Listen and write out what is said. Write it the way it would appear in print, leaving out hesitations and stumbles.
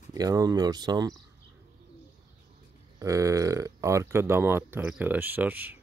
Yanılmıyorsam arka dama attı arkadaşlar.